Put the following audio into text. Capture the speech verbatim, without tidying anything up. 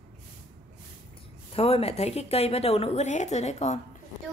Thôi mẹ thấy cái cây bắt đầu nó ướt hết rồi đấy con.